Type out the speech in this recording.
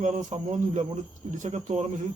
വേറെ സംഭവമൊന്നുമില്ല. നമ്മുടെ ഇടിച്ചക്ക തോരൻ വെച്ച്.